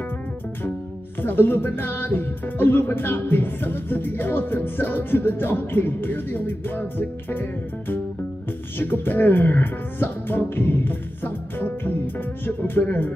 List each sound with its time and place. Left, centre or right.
1.2 s speech: left
8.7 s speech: left